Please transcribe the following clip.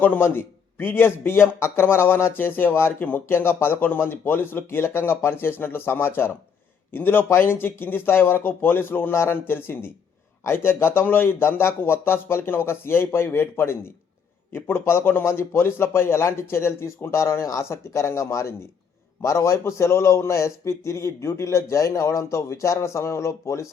11 మంది పీడీఎస్ బియ్యం అక్రమ రవాణా చేసే వారికి ముఖ్యంగా 11 మంది పోలీసులు కీలకంగా పనిచేసినట్లు సమాచారం. ఇందులో పైనుంచి కింది స్థాయి వరకు పోలీసులు ఉన్నారని తెలిసింది. అయితే గతంలో ఈ దందాకు ఒత్తాసు పలికిన ఒక సీఐపై వేటు పడింది. ఇప్పుడు 11 మంది పోలీసులపై ఎలాంటి చర్యలు తీసుకుంటారో అని ఆసక్తికరంగా మారింది. మరోవైపు సెలవులో ఉన్న ఎస్పీ తిరిగి డ్యూటీలో జాయిన్ అవడంతో విచారణ సమయంలో పోలీసు.